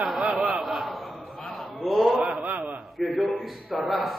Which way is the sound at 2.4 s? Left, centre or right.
Right.